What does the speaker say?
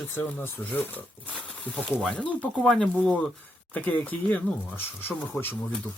Це у нас вже упакування. Ну, упакування було таке, яке є. Ну, а що ми хочемо від